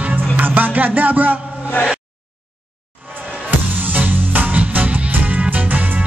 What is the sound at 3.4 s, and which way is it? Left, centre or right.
Music, right.